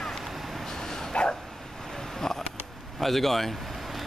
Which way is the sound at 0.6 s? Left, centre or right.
Centre.